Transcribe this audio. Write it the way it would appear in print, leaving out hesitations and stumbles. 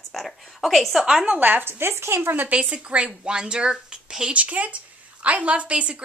Better. Okay, so on the left, this came from the BasicGrey Wonder page kit. I love Basic